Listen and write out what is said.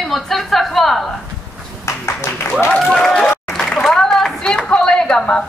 Od srca hvala. Hvala svim kolegama.